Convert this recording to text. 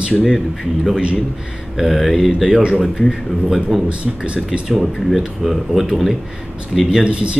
Depuis l'origine. Et d'ailleurs, j'aurais pu vous répondre aussi que cette question aurait pu lui être retournée, parce qu'il est bien difficile.